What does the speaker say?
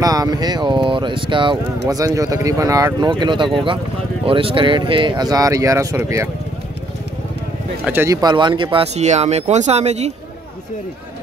आम है और इसका वज़न जो तकरीबन 8-9 किलो तक होगा और इसका रेट है 1000-1100 रुपया। अच्छा जी, पहलवान के पास ये आम है, कौन सा आम है जी?